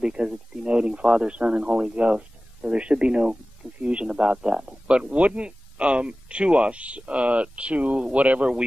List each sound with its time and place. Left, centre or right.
0.0 s speech: centre